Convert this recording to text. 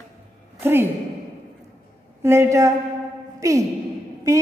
3. Letter P. P.